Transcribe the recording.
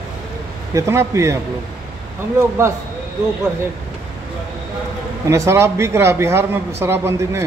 कितना पिए आप लोग? हम लोग बस 2%। मैंने शराब बिक रहा बिहार में, शराबबंदी नहीं।